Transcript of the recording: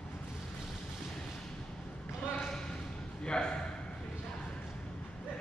Malarkey. Yes. Good job.